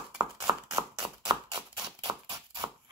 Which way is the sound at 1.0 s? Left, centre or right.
Right.